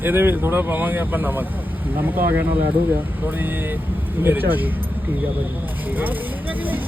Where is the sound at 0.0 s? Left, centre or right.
Right.